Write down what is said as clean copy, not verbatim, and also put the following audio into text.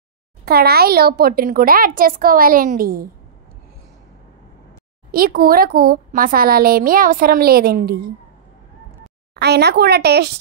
కడాయిలో పొట్టును కూడా యాడ్ చేసుకోవాలండి. ఈ కూరకు మసాలాలేమీ అవసరం లేదండి, అయినా కూడా టేస్ట్.